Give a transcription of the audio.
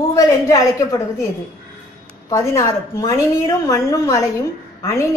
கூவல் என்று அழைக்கப்படுவது எது? 16. மணிநீரும் மண்ணும் மலையும் அணி.